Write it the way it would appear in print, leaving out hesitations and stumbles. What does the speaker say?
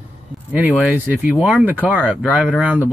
Anyways, if you warm the car up, drive it around the